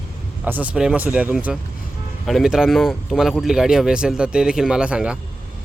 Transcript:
असंच प्रेम असू द्या तुमचं. आणि मित्रांनो, तुम्हाला कुठली गाडी हवी असेल तर ते देखील मला सांगा.